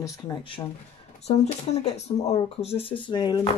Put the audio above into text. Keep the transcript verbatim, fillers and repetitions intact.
This connection. So I'm just going to get some oracles. This is the